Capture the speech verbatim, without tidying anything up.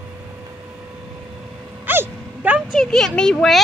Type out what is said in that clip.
Hey, don't you get me wet.